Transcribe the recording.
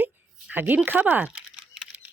নাগিন খাবার।